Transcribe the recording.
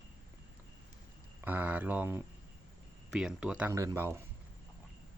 ลอง เปลี่ยนตัวตั้งเดินเบา